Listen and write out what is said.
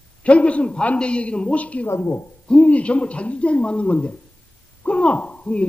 결국에서는 반대 얘기는 못 시켜가지고 국민이 전부 자기 주장이 맞는 건데, 그러나 국민.